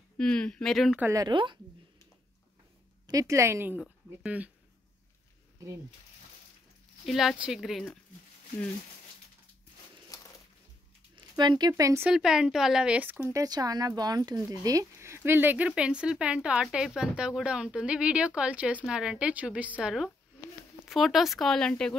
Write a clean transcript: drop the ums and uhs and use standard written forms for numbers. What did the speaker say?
Maroon colour with lining. Green. Elaichi green. మనకి pencil pant అలా వేసుకుంటే చాలా బాగుంటుంది ఇది. వీళ్ళ దగ్గర పెన్సిల్ ప్యాంటు ఆ టైప్ అంతా కూడా ఉంటుంది. వీడియో కాల్ చేసినారంటే చూపిస్తారు. ఫొటోస్ కావాలంటే కూడా.